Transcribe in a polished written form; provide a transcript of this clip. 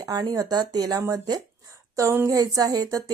आणि आता तेलामध्ये तळून घ्यायचं आहे. तर.